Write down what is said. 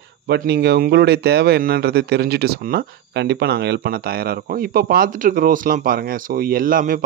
But நீங்கள் உங்களுடைய தேவை என்னன்றது தெரிஞ்சுட்டு சொன்னால் கண்டிப்பாக நாங்கள் ஹெல்ப் பண்ண தயாராக இருக்கோம். இப்போ பார்த்துட்டு இருக்க ரோஸ்லாம் பாருங்கள். ஸோ எல்லாமே.